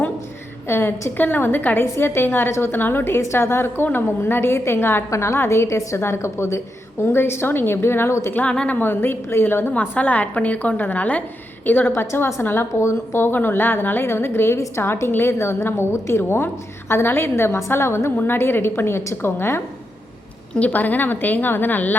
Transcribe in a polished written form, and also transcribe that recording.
சிக்கனில் வந்து கடைசியாக தேங்காய் அரைச்சி ஊற்றினாலும் டேஸ்ட்டாக தான் இருக்கும். நம்ம முன்னாடியே தேங்காய் ஆட் பண்ணாலும் அதே டேஸ்ட்டு தான் இருக்க போகுது. உங்கள் இஷ்டம், நீங்கள் எப்படி வேணாலும் ஊற்றிக்கலாம். ஆனால் நம்ம வந்து இப்போ இதில் வந்து மசாலா ஆட் பண்ணியிருக்கோன்றதுனால இதோட பச்சை வாசனைலாம் போகணும்ல, அதனால் இதை வந்து கிரேவி ஸ்டார்டிங்லேயே இதை வந்து நம்ம ஊற்றிடுவோம். அதனால் இந்த மசாலா வந்து முன்னாடியே ரெடி பண்ணி வச்சுக்கோங்க. இங்கே பாருங்கள், நம்ம தேங்காய் வந்து நல்லா